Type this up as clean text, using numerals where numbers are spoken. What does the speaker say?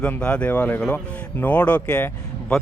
ದೇವಾಲಯಗಳು ನೋಡೋಕೆ.